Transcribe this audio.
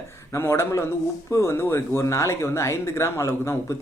நம்ம உடம்புல வந்து உப்பு வந்து ஒரு நாளைக்கு வந்து 5 கிராம் அளவுக்கு தான் உப்பு.